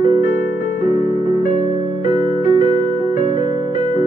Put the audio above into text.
(no speech)